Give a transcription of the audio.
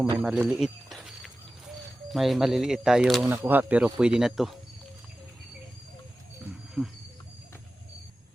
May maliliit. May maliliit tayong nakuha pero pwede na to.